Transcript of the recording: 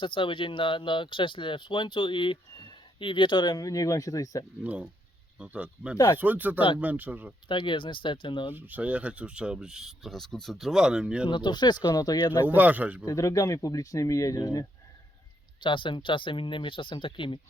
Cały dzień na krześle w słońcu i wieczorem niech wam się coś chce. No, no tak, męczy. Tak, Słońce tak męczy, że Tak jest, niestety, no. trzeba jechać, to już trzeba być trochę skoncentrowanym, nie? No to wszystko, no to jednak Trzeba uważać, bo ty drogami publicznymi jedziesz, No. nie? Czasem innymi, czasem takimi.